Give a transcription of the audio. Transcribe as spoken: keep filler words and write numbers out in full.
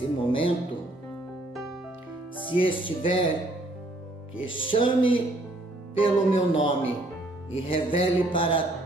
Momento, se estiver, que chame pelo meu nome e revele para